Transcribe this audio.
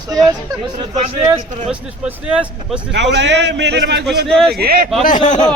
35, 35, 35, 35, 35, 35, 35.